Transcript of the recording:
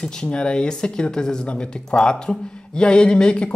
Tinha era esse aqui da 394, e aí ele meio que